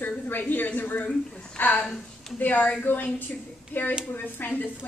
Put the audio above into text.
Right here in the room. They are going to Paris with a friend this